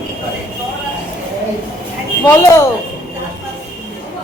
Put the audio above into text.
বলো।